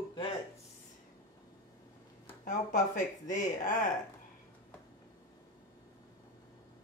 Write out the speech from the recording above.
Guys, how perfect they are.